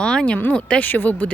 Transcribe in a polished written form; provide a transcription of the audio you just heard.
Ну, те, що ви будете.